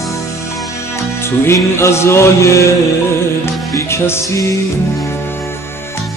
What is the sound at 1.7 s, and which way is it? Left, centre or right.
Speech, left.